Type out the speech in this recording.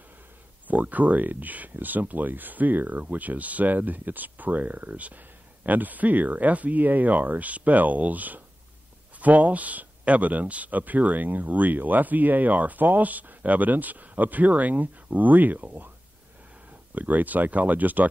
For courage is simply fear which has said its prayers. And fear, F-E-A-R, spells false evidence appearing real. F-E-A-R, false evidence appearing real. The great psychologist Dr.